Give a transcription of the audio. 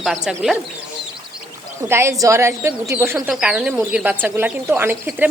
বাচ্চাগুলোর গায়ে জ্বর আসবে। গুটি বসন্তর কারণে মুরগির বাচ্চাগুলা কিন্তু অনেক ক্ষেত্রে।